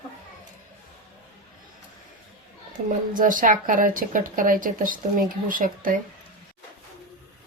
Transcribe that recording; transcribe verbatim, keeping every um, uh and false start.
तुम्हाला जशा आकाराचे कट करायचे तसे तुम्ही घेऊ शकताय.